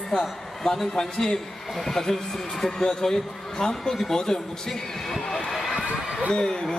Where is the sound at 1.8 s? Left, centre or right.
Centre.